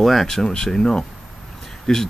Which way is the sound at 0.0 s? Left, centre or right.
Centre.